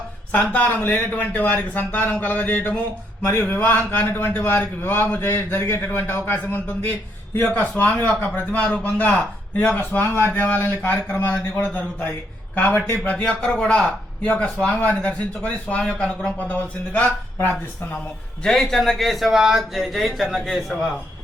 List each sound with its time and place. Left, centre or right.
0.5 s a man's voice: left
18.4 s speech: centre